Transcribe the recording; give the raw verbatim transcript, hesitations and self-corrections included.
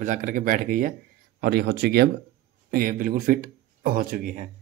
जा करके बैठ गई है और ये हो चुकी है, अब ये बिल्कुल फिट हो चुकी है।